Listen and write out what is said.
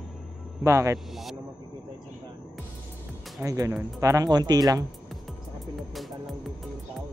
Bakit? Wala ka nang makikita 100. Ay, ganun. Parang onti lang. Saka pinupunta lang dito yung tao.